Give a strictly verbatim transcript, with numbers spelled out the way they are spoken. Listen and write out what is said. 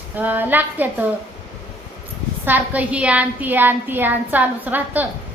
लागत्यात. सारखं ही आण, ती आण, ती आण चालूच राहतं.